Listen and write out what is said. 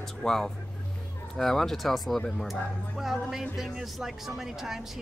12. Why don't you tell us a little bit more about him? Well, the main thing is, like so many times, he